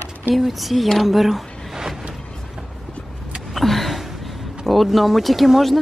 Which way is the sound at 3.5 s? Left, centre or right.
Centre.